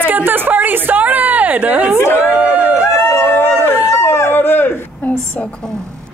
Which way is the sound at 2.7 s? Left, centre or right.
Left.